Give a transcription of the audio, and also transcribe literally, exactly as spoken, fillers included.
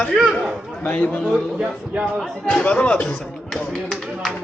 Ben IBAN'ı yolladım. İBAN'ı mı attın sen?